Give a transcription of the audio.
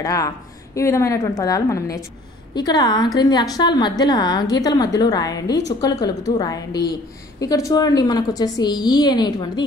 ఈ విధమైనటువంటి పదాలు మనం నేర్చు. ఇక్కడ క్రింది అక్షరాల మధ్యలో గీతల మధ్యలో రాయండి, చుక్కలు కలుపుతూ రాయండి. ఇక్కడ చూడండి, మనకు వచ్చేసి ఈ అనేటువంటిది.